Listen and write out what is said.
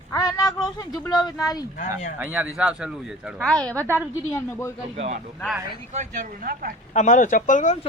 આ નાગરો છે ને જુબલો હવે નારી. અહીંયાથી સાવ સહેલું છે ચડવા. હા, એ વધારે વીજળી મેં બોય કરી. ના, એની કોઈ જરૂર ના પાકી. આ મારો ચપ્પલ કોણ?